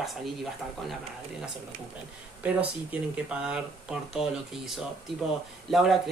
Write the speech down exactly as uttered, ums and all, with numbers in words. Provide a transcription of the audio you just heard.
A salir y va a estar con la madre, no se preocupen. Pero sí tienen que pagar por todo lo que hizo. Tipo, Laura.